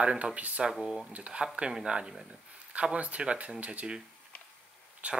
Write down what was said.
R은 더 비싸고 이제 더 합금이나 아니면은 carbon steel 같은 재질처럼.